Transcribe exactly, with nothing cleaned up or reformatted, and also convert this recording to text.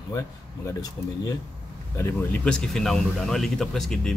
Nou wè, mwen gade sou konbyen li ye. Gade pou li preske fin download la. Nou wè, li gentan preske.